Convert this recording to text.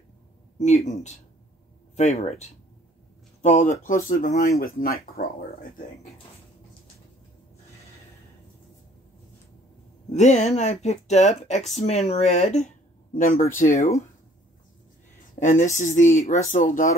mutant favorite. Followed up closely behind with Nightcrawler, I think. Then I picked up X-Men Red number 2. And this is the Russell